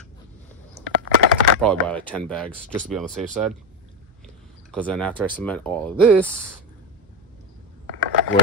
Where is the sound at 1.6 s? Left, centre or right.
Centre.